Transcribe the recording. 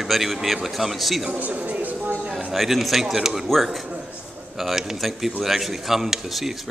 Everybody would be able to come and see them. And I didn't think that it would work. I didn't think people would actually come to see.